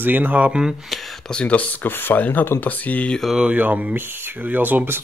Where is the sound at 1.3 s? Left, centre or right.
Left.